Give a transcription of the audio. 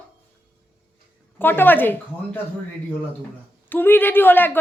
কটা বাজে? 1 ঘন্টা ধরে রেডি হলা তোমরা। তুমি রেডি হলে 1।